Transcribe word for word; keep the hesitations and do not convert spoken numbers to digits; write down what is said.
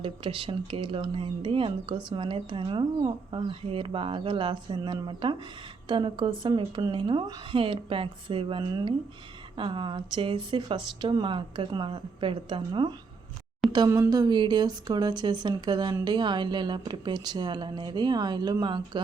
డిప్రెషన్కి లోనైంది. అందుకోసమనే తను హెయిర్ బాగా లాస్ అయిందనమాట. తన కోసం ఇప్పుడు నేను హెయిర్ ప్యాక్స్ ఇవన్నీ చేసి ఫస్ట్ మా అక్కకు మా పెడతాను. ఇంతకుముందు వీడియోస్ కూడా చేశాను కదండి, ఆయిల్ ఎలా ప్రిపేర్ చేయాలనేది. ఆయిల్ మా అక్క.